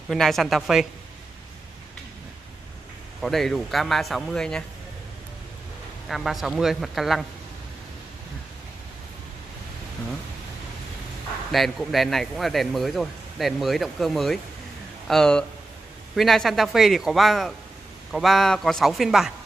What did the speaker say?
Hyundai Santa Fe có đầy đủ cam 360 nha. Cam 360, mặt ca lăng. Đó. Đèn cụm đèn này cũng là đèn mới rồi, đèn mới, động cơ mới. Hyundai Santa Fe thì có 6 phiên bản.